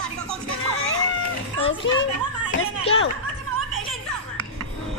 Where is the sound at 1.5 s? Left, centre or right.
Left.